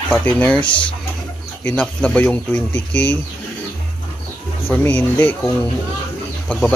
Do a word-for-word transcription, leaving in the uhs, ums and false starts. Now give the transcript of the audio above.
Fatteners, enough na ba yung twenty K? For me, hindi. Kung pagbaba